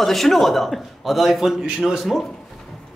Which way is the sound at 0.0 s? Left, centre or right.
Centre.